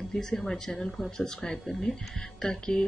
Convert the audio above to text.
जल्दी से हमारे चैनल को आप सब्सक्राइब कर लें ताकि।